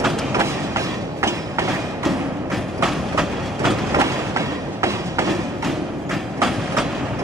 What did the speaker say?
(no speech)